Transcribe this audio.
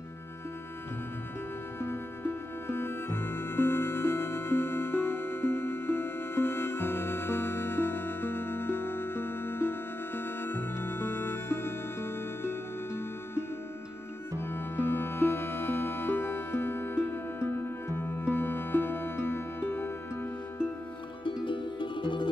(no speech)